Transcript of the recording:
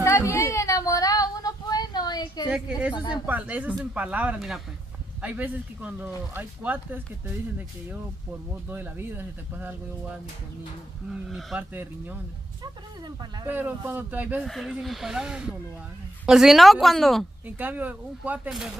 Está bien enamorado uno, pues, no es que O sea que eso es en palabras, mira, pues. Hay veces que cuando hay cuates que te dicen de que yo por vos doy la vida, si te pasa algo yo voy a dar mi parte de riñones. Ah, pero eso es en palabras. Pero cuando hay veces que lo dicen en palabras, no lo hacen. O si no, cuando... En cambio, un cuate en verdad.